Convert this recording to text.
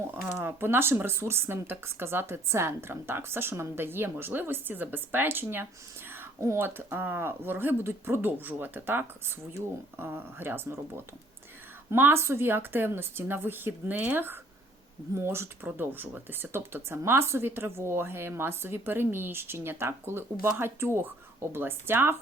По нашим ресурсним, так сказати, центрам, так, все, що нам дає можливості, забезпечення. От, вороги будуть продовжувати, так, свою грязну роботу. Масові активності на вихідних можуть продовжуватися. Тобто це масові тривоги, масові переміщення, так, коли у багатьох областях.